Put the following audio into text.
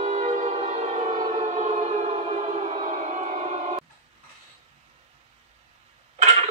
(no speech)